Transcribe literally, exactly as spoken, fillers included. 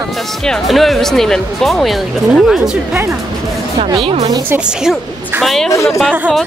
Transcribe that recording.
Der sker. Og nu er vi på sådan en eller anden borg, jeg ved ikke, hvad uh. Der er mange tulipaner. Der er mega mange ting skid. Maja, hun har bare.